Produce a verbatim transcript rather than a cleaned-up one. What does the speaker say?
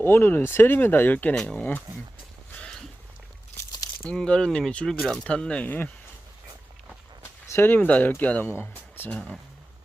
오늘은 세림에 다 열 개네요. 인가루님이 줄기를 안 탔네. 세림이 다 열 개야 넘어. 자.